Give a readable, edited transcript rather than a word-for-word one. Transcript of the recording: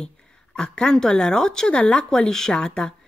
Accanto alla roccia dall'acqua lisciata.